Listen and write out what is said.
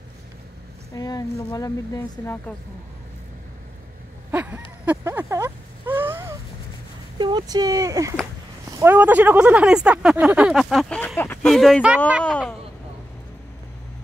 Ayan, lumalamig na yung sinaka ko. 気持ちいい。おい、私のこと何した。ひどいぞ。